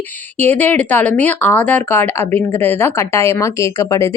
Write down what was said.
எது எடுத்தாலுமே ஆதார் கார்டு அப்படிங்கிறது தான் கட்டாயமாக கேட்கப்படுது.